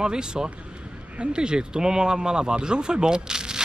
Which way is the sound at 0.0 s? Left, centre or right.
Centre.